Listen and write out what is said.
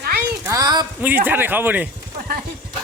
ครับ มึงสิจัดให้เขาบ่นี่